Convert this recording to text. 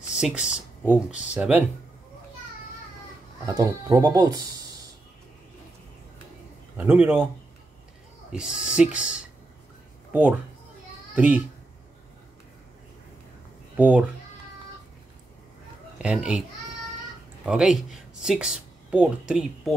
6 ug 7. Atong probables ang numero is 6, 4, 3, 4, and 8. Okay, 6, 4, 3, 4.